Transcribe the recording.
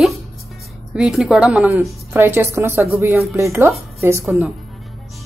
వీటిని కూడా మనం ఫ్రై చేసుకున్న సగ్గుబియ్యం ప్లేట్లో వేసుకుందాం.